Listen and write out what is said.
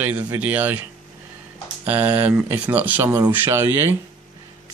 See the video. If not, someone will show you.